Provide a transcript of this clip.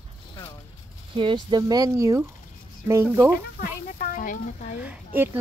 Here's the menu. Mango. Kain na tayo. Kain na tayo. It.